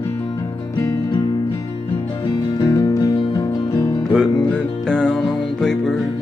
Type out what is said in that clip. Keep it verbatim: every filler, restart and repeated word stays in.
Putting it down on paper.